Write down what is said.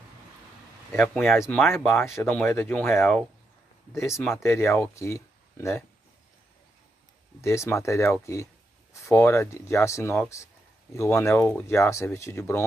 É a cunhagem mais baixa da moeda de R$1 desse material aqui, né? Desse material aqui, fora de aço inox, e o anel de aço revestido de bronze.